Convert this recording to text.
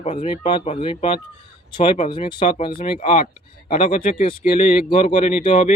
5.5, 5.5, 6, 5.7, 5.8। এটা হচ্ছে স্কেলে এক ঘর করে নিতে হবে।